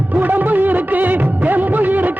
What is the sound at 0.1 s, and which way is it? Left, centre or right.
Music of bollywood, right.